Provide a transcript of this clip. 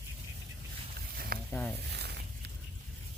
ใช่